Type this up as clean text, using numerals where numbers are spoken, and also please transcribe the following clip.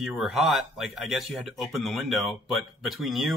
You were hot, like I guess you had to open the window, but between you